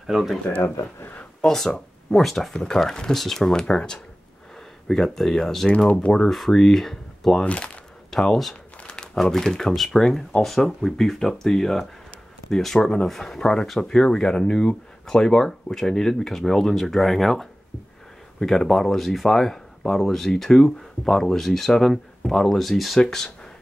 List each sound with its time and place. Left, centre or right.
0.0 s speech: centre
1.4 s speech: centre
7.4 s speech: left
8.1 s speech: centre
8.8 s crumpling: centre
9.2 s speech: centre